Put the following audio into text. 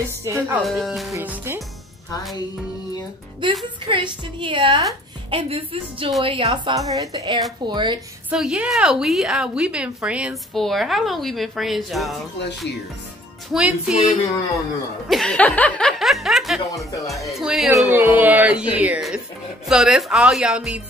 Christian. Oh, thank you, Christian. Hi. This is Christian here, and this is Joy. Y'all saw her at the airport. So yeah, we've been friends for how long we been friends, y'all? 20 plus years. 20. You don't want to tell our age. 20 or more years. So that's all y'all need.